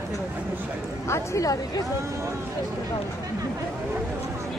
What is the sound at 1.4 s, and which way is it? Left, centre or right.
Speech, left.